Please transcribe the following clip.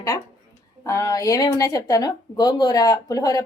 ఏమేమి ఉన్నాయో చెప్తాను. గోంగూర, పులిహోర.